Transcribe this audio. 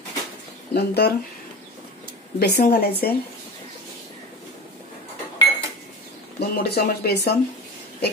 नंतर बेसन घालायचे, 2 मोठे चमच बेसन, 1.